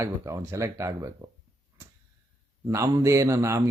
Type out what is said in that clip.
ಆಗಬೇಕು, ಅವನು ಸೆಲೆಕ್ಟ್ ಆಗಬೇಕು. ನಮ್ಮದೇನು.